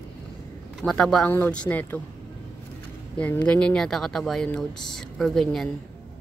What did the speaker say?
Mataba ang nodes na ito. Yan, ganyan yata kataba yung nodes. Or ganyan.